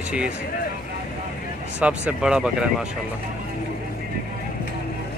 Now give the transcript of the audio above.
चीज़ सबसे बड़ा बकरा है माशाल्लाह।